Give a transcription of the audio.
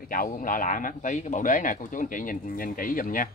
Cái chậu cũng lạ lạ mắt tí. Cái bộ đế này cô chú anh chị nhìn kỹ giùm nha.